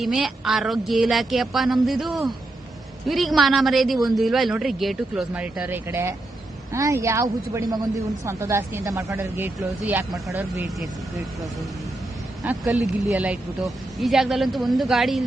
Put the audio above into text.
ಸೀಮೆ ಆರೋಗ್ಯ ಇಲಾಖೆಯಪ್ಪ ನಮ್ದಿದು. ಇವ್ರಿಗೆ ಮಾನ ಮರ್ಯಾದೆ ಒಂದು ಇಲ್ವಾ? ಇಲ್ಲಿ ನೋಡ್ರಿ, ಗೇಟು ಕ್ಲೋಸ್ ಮಾಡಿಟ್ಟವ್ರೆ ಈ ಕಡೆ. ಯಾವ ಹುಚ್ಚು ಬಡಿ ಮಗೊಂದು ಒಂದು ಸ್ವಂತದ ಆಸ್ತಿ ಅಂತ ಮಾಡ್ಕೊಂಡ್ರೆ ಗೇಟ್ ಕ್ಲೋಸು. ಯಾಕೆ ಮಾಡ್ಕೊಂಡ್ರೆ ಗೇಟ್ ಕ್ಲೋಸು? ಕಲ್ಲು ಗಿಲ್ಲು ಎಲ್ಲ ಇಟ್ಬಿಟ್ಟು ಈ ಜಾಗದಲ್ಲಂತೂ ಒಂದು ಗಾಡಿ.